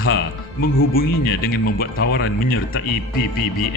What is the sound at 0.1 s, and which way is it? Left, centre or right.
Speech, left.